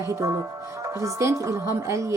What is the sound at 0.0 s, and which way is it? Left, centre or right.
Speech, right.